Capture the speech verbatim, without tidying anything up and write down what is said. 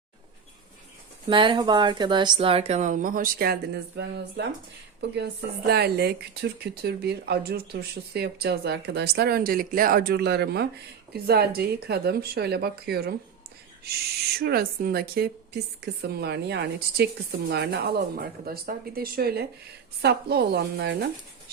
Merhaba arkadaşlar, kanalıma hoş geldiniz. Ben Özlem. Bugün sizlerle kütür kütür bir acur turşusu yapacağız arkadaşlar. Öncelikle acurlarımı güzelce yıkadım. Şöyle bakıyorum. Şurasındaki pis kısımlarını, yani çiçek kısımlarını alalım arkadaşlar. Bir de şöyle saplı olanlarını.